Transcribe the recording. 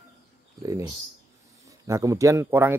Seperti ini. Nah, kemudian porang.